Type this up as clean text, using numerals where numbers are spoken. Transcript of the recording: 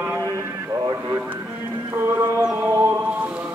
Vita che vince la morte.